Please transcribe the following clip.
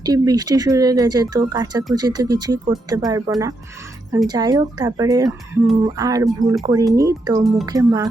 বৃষ্টি শুরু হয়ে গেছে, তো কাচাকুচি তো কিছুই করতে পারবো না। যাই হোক, তারপরে আর ভুল করিনি, তো মুখে মাস্ক।